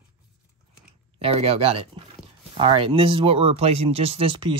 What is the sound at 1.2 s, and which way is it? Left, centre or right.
Speech, centre.